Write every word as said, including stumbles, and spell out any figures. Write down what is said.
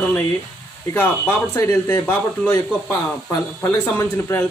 ఉన్నాయి. ఇక బాపట్ల సైడ్ వెళ్తే బాపట్లలో ఎక్కువ ప- ప- పళ్ళకి సంబంధించిన.